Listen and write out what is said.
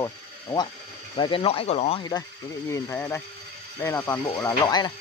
Đúng không ạ? Về cái lõi của nó thì đây, quý vị nhìn thấy ở đây. Đây là toàn bộ là lõi này.